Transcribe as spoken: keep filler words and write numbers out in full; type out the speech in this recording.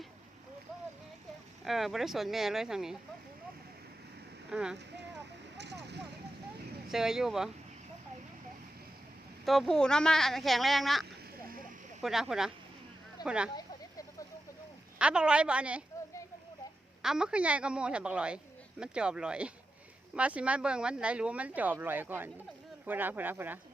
เออบ่ได้สนแม่เลยทางนี้ อ่า เจออยู่บ่ ตัวผู้เนาะมาแข็งแรงนะ พุ่นนะพุ่นนะ พุ่นนะ อ่ะบักลอยบ่อันนี้ อ่ะมันคือใหญ่กว่าหมู่ใช่บักลอย มันจอบลอย มาสิมาเบิ่งมันได้รู้มันจอบลอยก่อนพุ่นนะพุ่นนะพุ่นนะ